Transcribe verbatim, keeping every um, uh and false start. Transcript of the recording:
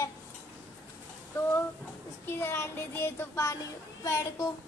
तो उसकी अंडे दिए तो पानी पेड़ को।